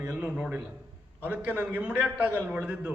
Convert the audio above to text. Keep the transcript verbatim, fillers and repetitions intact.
ಎಲ್ಲೂ ನೋಡಿಲ್ಲ. ಅದಕ್ಕೆ ನನಗೆ ಇಮ್ಮಿಡಿಯೇಟಾಗಿ ಅಲ್ಲಿ ಹೊಳೆದಿದ್ದು.